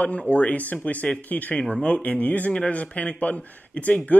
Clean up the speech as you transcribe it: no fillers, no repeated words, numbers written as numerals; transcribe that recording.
Button or a SimpliSafe keychain remote and using it as a panic button, it's a good